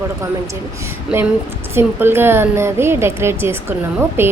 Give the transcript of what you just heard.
కూడా కామెంట్ చేయండి. మేము సింపుల్గా అన్నది డెకరేట్ చేసుకున్నాము.